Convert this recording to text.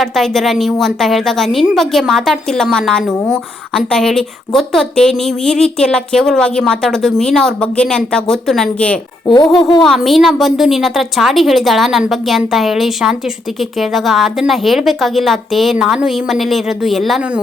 ಮಾತಾಡ್ತಾ ಇದ್ದೀರಾ ನೀವು ಅಂತ ಹೇಳಿದಾಗ, ನಿನ್ನ ಬಗ್ಗೆ ಮಾತಾಡ್ತಿಲ್ಲಮ್ಮ ನಾನು ಅಂತ ಹೇಳಿ, ಗೊತ್ತು ಅತ್ತೆ, ನೀವು ಈ ರೀತಿ ಎಲ್ಲ ಕೇವಲವಾಗಿ ಮಾತಾಡೋದು ಮೀನಾ ಅವ್ರ ಬಗ್ಗೆನೇ ಅಂತ ಗೊತ್ತು ನನಗೆ. ಓಹೋಹೋ, ಆ ಮೀನಾ ಬಂದು ನಿನ್ನ ಹತ್ರ ಚಾಡಿ ಹೇಳಿದಾಳ ನನ್ನ ಬಗ್ಗೆ ಅಂತ ಹೇಳಿ ಶಾಂತಿ ಶ್ರುತಿಗೆ ಕೇಳಿದಾಗ, ಅದನ್ನು ಹೇಳಬೇಕಾಗಿಲ್ಲ ಅತ್ತೆ, ನಾನು ಈ ಮನೇಲಿ ಇರೋದು ಎಲ್ಲನೂ.